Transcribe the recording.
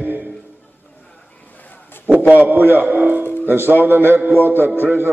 Upa Puia, kan Southern Headquarter Treasurer.